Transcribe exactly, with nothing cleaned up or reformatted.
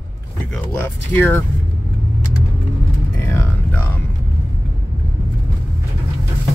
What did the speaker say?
You go left here, and um,